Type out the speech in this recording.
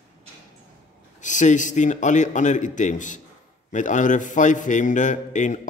16 al die ander items. Met ander woorde 5 hemde en